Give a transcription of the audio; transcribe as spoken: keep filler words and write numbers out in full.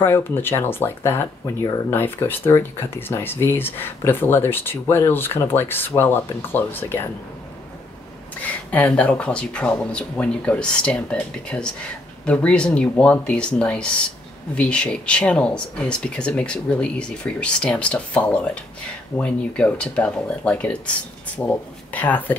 Pry open the channels like that. When your knife goes through it, you cut these nice V's, but if the leather's too wet, it'll just kind of like swell up and close again. And that'll cause you problems when you go to stamp it, because the reason you want these nice V-shaped channels is because it makes it really easy for your stamps to follow it when you go to bevel it. Like it's, it's a little path that